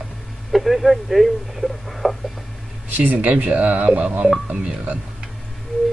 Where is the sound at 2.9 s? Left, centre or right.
Right.